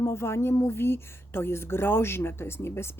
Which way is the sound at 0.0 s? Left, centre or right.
Left.